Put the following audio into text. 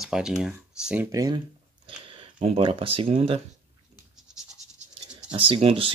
Raspadinha sem prêmio. Vamos embora para a segunda. A segunda.